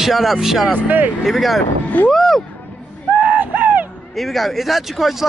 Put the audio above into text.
Shut up, shut up. Here we go. Woo! Here we go. It's actually quite slow.